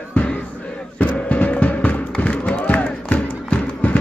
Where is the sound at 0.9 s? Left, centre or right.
Left.